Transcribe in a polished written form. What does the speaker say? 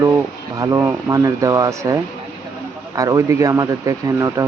ভালো মানের দেওয়া আছে। আর ওইদিকে আমাদের দেখেন ওটা।